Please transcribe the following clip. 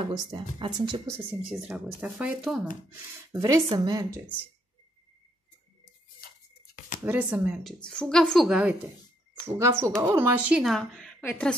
Dragostea. Ați început să simțiți dragostea. Faetonul. Vreți să mergeți. Vreți să mergeți. Fuga, fuga, uite. Fuga, fuga. Ori mașina, mai tras.